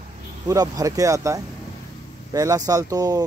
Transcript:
पूरा भर के आता है। पहला साल तो।